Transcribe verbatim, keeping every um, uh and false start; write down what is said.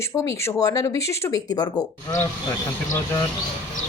ভৌমিক সহ অন্যান্য বিশিষ্ট ব্যক্তিবর্গ। আমরা শান্তিরবাজার।